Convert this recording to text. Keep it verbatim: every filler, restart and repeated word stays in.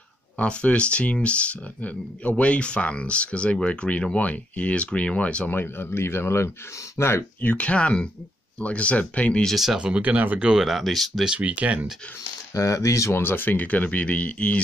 Our first team's uh, away fans, 'cause they wear green and white. He is green and white, so I might leave them alone. Now, you can, like I said, paint these yourself, and we're gonna have a go at that this, this weekend. Uh, these ones, I think, are gonna be the easiest.